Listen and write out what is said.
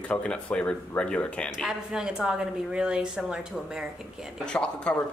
Coconut flavored regular candy. I have a feeling it's all going to be really similar to American candy. Chocolate covered.